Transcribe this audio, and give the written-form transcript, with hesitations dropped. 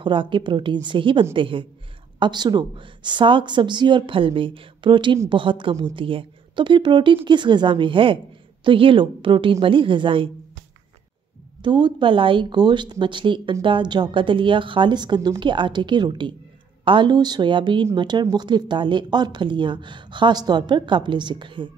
खुराक के प्रोटीन से ही बनते हैं। अब सुनो, साग सब्जी और फल में प्रोटीन बहुत कम होती है, तो फिर प्रोटीन किस ग़िज़ा में है? तो ये लो प्रोटीन वाली ग़िज़ाएँ। दूध, मलाई, गोश्त, मछली, अंडा, जौ का दलिया, खालिस गंदम के आटे की रोटी, आलू, सोयाबीन, मटर, मुख्तलिफ दालें और फलियाँ ख़ास तौर पर काबिल ज़िक्र हैं।